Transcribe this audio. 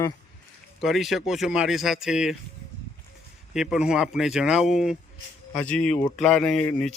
કરી શકો છો મારી સાથે, એ પણ હું આપને જણાવું. હજી ઓટલાને નીચે.